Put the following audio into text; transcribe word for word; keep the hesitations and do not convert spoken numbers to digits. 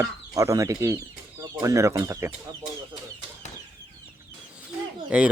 অটোমেটিকই অন্যরকম থাকে। এই।